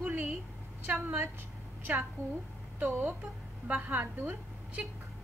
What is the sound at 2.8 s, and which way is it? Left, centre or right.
A woman's voice, right.